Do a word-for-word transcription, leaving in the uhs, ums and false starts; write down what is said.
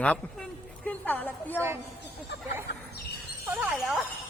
ครับ ขึ้นขึ้นเสาแล้วก็โยก เขาถ่ายแล้ว